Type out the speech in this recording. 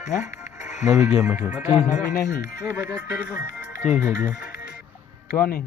હે? નવી ગેમ હશે. કેવી છે? નવી નહીં. કેવી છે ગેમ? ચોની.